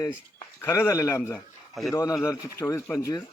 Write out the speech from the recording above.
खरं झालेलं आहे आमचा की 2024-25.